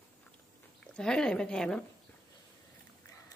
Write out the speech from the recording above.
Thấy cái này mẹ thèm lắm.